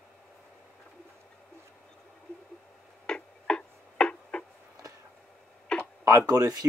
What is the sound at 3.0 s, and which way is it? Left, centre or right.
Tick-tock, centre.